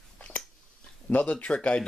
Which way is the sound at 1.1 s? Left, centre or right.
Left.